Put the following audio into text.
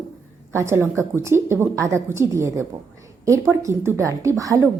কাঁচা লঙ্কা কুচি এবং আদা কুচি দিয়ে দেব। এরপর কিন্তু ডালটি ভালো।